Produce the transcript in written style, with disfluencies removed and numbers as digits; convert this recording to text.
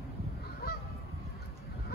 (no speech)